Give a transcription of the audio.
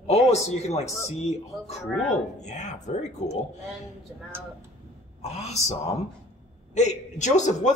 Oh, so you can like see. Oh, cool. Yeah, very cool. And zoom out. Awesome. Hey, Joseph,